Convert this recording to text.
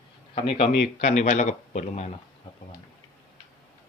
ครับนี่ก็มีกั้นนี้ไว้แล้วก็เปิดลงมาเนาะครับประมาณ